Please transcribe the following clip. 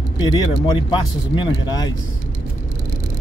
Pereira, mora em Passos, Minas Gerais.